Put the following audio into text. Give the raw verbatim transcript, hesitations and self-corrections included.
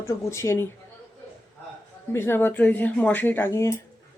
গুছিয়ে নিই বিছানাপত্র, এই যে মশারি টাঙিয়ে।